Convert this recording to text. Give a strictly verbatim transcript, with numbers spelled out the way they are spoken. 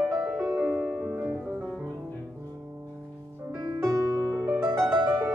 (no speech)